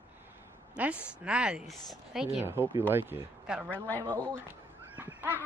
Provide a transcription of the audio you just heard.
That's nice. Thank you. I hope you like it. Got a red label.